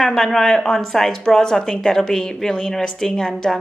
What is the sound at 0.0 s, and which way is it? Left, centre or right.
A woman's voice, centre.